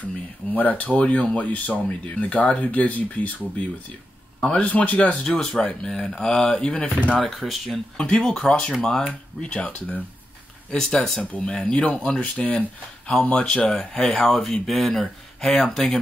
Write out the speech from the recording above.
From me, and what I told you and what you saw me do. And the God who gives you peace will be with you. I just want you guys to do what's right, man. Even if you're not a Christian, when people cross your mind, reach out to them. It's that simple, man. You don't understand how much, hey, how have you been? Or, hey, I'm thinking